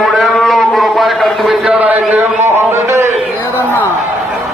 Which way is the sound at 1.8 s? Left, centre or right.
Right.